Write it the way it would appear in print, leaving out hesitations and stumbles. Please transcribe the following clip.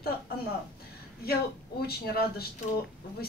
Это она. Я очень рада, что вы